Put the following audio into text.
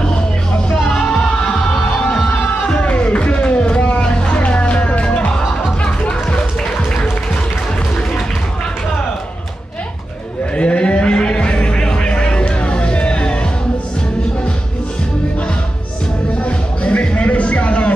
5、4、3、2、1，没被吓到。